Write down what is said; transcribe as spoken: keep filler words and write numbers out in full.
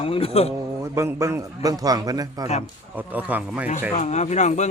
โอ้ยเบิ้งเบิ้งเบิ้งทองเพิ่นนะป้าแหลมเอาเอาทองเขามาให้ไกล เอาพี่น้องเบิ้ง.